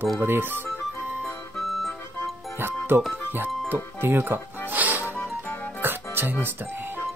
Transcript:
動画です。やっと、やっとっていうか、買っちゃいましたね。